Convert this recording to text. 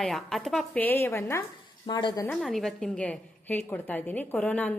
ಅಥವಾ ಪೇಯವನ್ನು ಮಾಡೋದನ್ನು ನಾನು ಇವತ್ತು ನಿಮಗೆ ಹೇಳ್ಕೊಡ್ತಾ ಇದ್ದೀನಿ. ಕೊರೋನಾ.